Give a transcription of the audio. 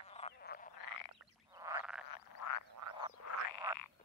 (no speech)